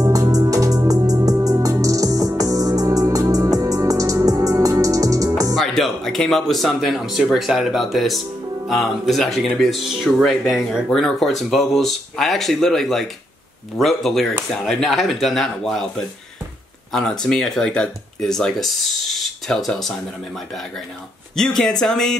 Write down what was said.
All right, dope. I came up with something. I'm super excited about this. This is actually gonna be a straight banger. We're gonna record some vocals. I actually literally like wrote the lyrics down. I haven't done that in a while, but I don't know, to me, I feel like that is like a telltale sign that I'm in my bag right now. You can't tell me.